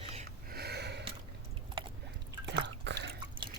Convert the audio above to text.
Так.